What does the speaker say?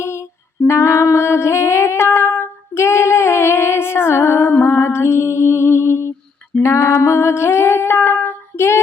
नाम घेता गेले समाधी, नाम घेता.